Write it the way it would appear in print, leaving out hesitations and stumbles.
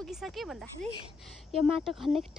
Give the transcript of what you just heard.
पुगिसकेँ भन्दाखेरि यो माटो खन्ने।